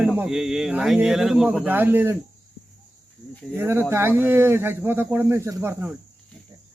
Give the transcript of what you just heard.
మాకు న్యాయం చేయాలని మాకు దారి లేదండి. ఏదైనా తాగి చచ్చిపోతా కూడా మేము సిద్ధపడుతున్నామండి.